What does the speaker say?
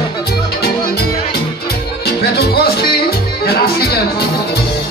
Pentru Costi de la Sighet.